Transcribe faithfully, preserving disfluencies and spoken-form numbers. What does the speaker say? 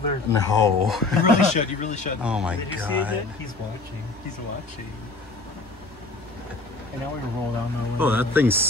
No. You really should. You really should. Oh my Did you see it yet? God. He's watching. He's watching. And now we roll down the Oh, that thing's